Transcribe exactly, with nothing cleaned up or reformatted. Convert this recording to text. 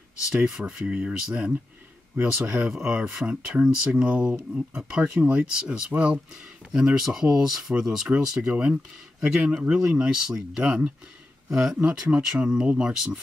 Stay for a few years then. We also have our front turn signal, uh, parking lights as well. And there's the holes for those grills to go in. Again, really nicely done. Uh, not too much on mold marks and